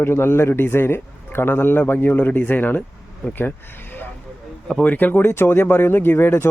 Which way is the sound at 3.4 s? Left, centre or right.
Left.